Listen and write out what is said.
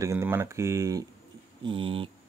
జరిగింది. మనకి ఈ.